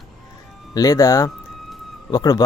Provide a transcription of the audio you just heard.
లేదా ఒకడు.